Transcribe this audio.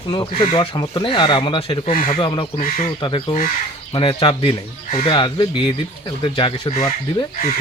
কোনো কিছু দেওয়ার সামর্থ্য নেই, আর আমরা সেরকমভাবে আমরা কোনো কিছু তাদেরকেও মানে চাপ দিই নাই। ওদের আসবে, বিয়ে দিবে, ওদের যা কিছু দেওয়ার দিবে।